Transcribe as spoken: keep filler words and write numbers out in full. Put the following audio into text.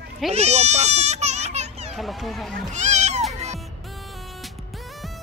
Hindi. Paliguan pa. Kalokohan.